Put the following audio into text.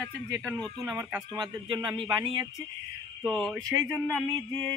যেটা নতুন আমার কাস্টমারদের জন্য আমি বানিয়েছি। তো সেই জন্য আমি যে